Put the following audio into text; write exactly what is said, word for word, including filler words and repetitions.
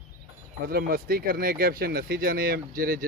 मतलब मस्ती करने अग्गै पिच्छे नस्सी जाने जेह्ड़े।